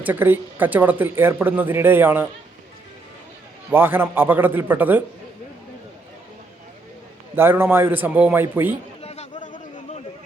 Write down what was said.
പച്ചക്കറി കച്ചവടത്തിൽ ഏർപ്പെടുന്നതിനിടെയാണ് വാഹനം അപകടത്തിൽപ്പെട്ടത്. ദാരുണമായൊരു സംഭവമായി പോയി.